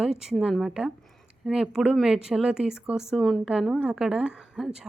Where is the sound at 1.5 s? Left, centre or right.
Centre.